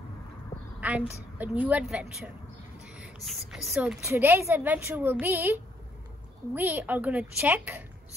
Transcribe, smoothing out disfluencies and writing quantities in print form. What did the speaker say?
And a new adventure. So today's adventure will be, we are gonna check.